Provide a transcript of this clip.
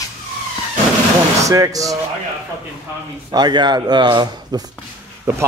26. Bro, I got fucking Tommy. I got the.